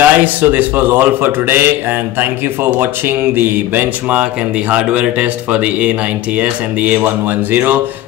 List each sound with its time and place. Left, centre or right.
0.0 s a man's voice: right